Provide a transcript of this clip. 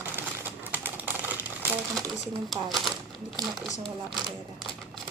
Kaya kong tiisin yung pagod. Hindi ko matiis yung wala akong pera.